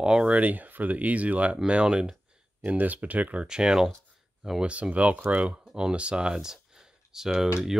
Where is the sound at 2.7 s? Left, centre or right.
Right.